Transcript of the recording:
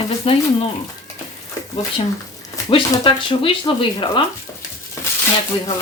Визнаю, ну, в общем, вийшло так, що вийшло, виграла. Як виграла?